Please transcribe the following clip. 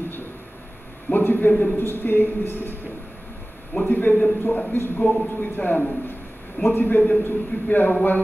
Teacher. Motivate them to stay in the system. Motivate them to at least go up to retirement. Motivate them to prepare well.